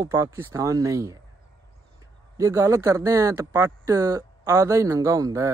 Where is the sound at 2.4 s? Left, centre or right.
Centre.